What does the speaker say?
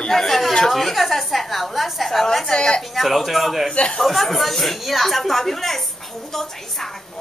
呢個就係石榴啦，石榴咧就入邊有石榴姐啦，啫。好多好多籽啦，就代表咧好多仔生。